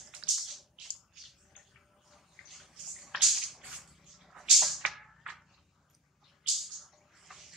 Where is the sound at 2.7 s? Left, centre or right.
Centre.